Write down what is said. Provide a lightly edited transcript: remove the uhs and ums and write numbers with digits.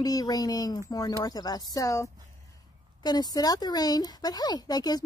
Be raining more north of us, so gonna sit out the rain, but hey, that gives